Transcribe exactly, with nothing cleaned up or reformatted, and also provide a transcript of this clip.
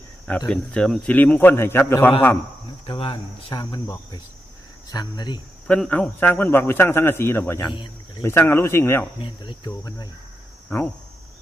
อ่าเป็นเสริมสิริมงคลให้ครับเจ้าของความ แต่ว่าสร้างมันบอกไปสั่งแล้วดิ เพิ่นเอ้าสร้างเพิ่นบอกไปสร้างสังกะสีแล้วบ่ยัน แม่นก็เลย ไปสร้างอรุสิ่งแล้ว แม่นก็เลยโจเพิ่นไว้ เอ้า